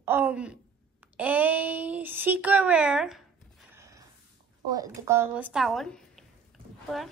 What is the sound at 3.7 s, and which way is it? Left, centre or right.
Gasp, centre.